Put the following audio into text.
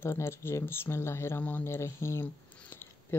الرجیم، بسم اللہ الرحمن الرحیم۔